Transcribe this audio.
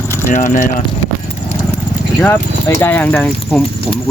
แน่นอนแน่นอน สวัสดีครับเอ้ยได้ยังได้ผม